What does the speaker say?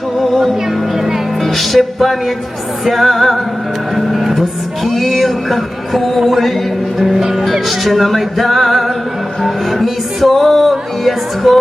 Ще пам'ять вся в оскілках куль, ще на майдан мій сон я схожу.